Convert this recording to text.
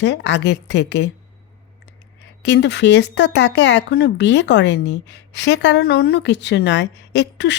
আগের থেকে। কিন্তু ফেরেশতা তাকে এখনও বিয়ে করেনি, সে কারণ অন্য কিছু নয়, একটু।